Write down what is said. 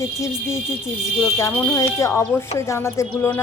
Chips দিয়েছি, চিপসগুলো কেমন হয়েছে অবশ্যই জানাতে ভুলো না।